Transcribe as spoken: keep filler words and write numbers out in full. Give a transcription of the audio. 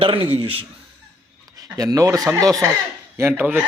Turn கிழிச்சு. என்ன ஒரு சந்தோஷம். என் ட்ரௌசர்.